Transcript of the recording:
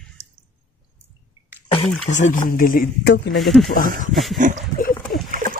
Ay, kasag ng gali ito. Kinagat po ako.